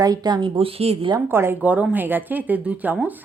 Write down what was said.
কড়াইটা আমি বসিয়ে দিলাম, কড়াই গরম হয়ে গেছে, এতে 2 চামচ।